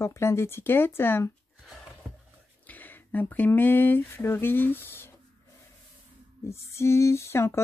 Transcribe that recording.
Encore plein d'étiquettes. Imprimées, fleuries. Ici, encore.